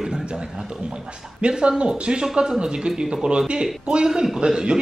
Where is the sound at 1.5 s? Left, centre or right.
Right.